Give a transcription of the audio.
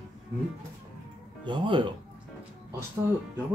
ん？やばいよ。明日やばい。